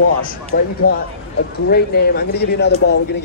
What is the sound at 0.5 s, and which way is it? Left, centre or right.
Speech, left.